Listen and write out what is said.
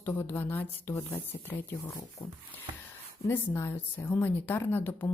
12.23 року. Не знаю, це гуманітарна допомога.